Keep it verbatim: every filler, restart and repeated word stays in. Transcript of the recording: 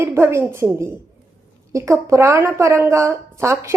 ఆవిర్భవించింది. ఇక పురాణపరంగా సాక్ష.